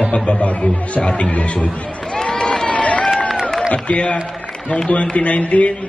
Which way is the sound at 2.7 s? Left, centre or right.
Left.